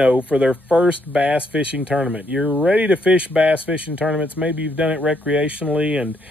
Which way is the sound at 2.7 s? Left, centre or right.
Right.